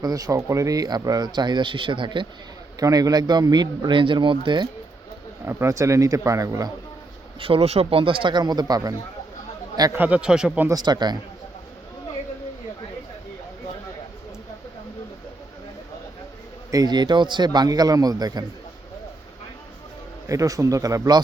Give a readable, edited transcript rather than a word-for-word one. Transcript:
আপনাদের সকলেরই আপনার চাহিদা শীর্ষে থাকে, কারণ এগুলো একদম মিড রেঞ্জের মধ্যে আপনারা চাইলে নিতে পারেন। এগুলো 1650 টাকার মধ্যে পাবেন, 1650 টাকায়। এই যে এটা হচ্ছে বাঙ্গি কালার মধ্যে দেখেন, এটাও সুন্দর কালার। ব্লাউজ।